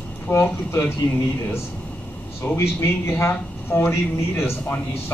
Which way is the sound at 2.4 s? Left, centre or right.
Left.